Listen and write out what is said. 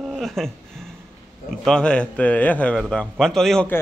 Entonces, ese es verdad. ¿Cuánto dijo que?